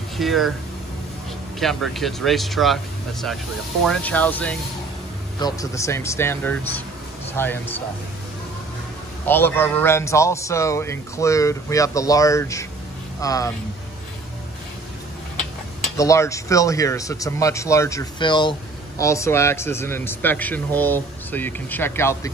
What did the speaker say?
Here, Camburg Kids race truck. That's actually a 4-inch housing, built to the same standards. It's high-end stuff. All of our rear ends also include, we have the large fill here, so it's a much larger fill. Also acts as an inspection hole, so you can check out the